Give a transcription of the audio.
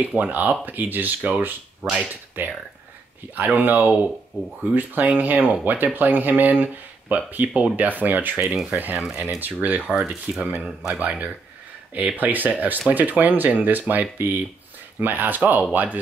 One up, he just goes right there. I don't know who's playing him or what they're playing him in, but people definitely are trading for him, and it's really hard to keep him in my binder. A playset of Splinter Twins, and this might be, you might ask, oh, why